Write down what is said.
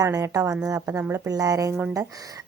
കേട്ടോ വന്നത്. അപ്പോൾ നമ്മൾ പിള്ളേരെയും കൊണ്ട്